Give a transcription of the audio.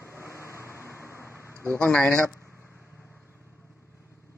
ดูข้างในนะครับ